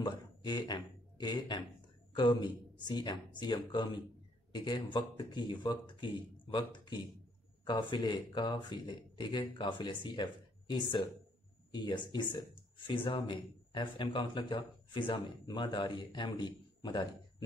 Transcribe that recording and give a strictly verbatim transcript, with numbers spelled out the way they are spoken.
A M A M कमी, C M C M कमी, ठीक है। वक्त की वक्त की वक्त की, काफिले काफिले, ठीक है, काफिले सी एफ। इस ई एस इस, फिजा में, एफ एम का मतलब क्या, फिजा में, मदारी एम डी मदारी।